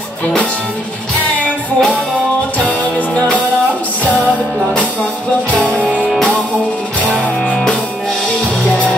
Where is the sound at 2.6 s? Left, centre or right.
Left.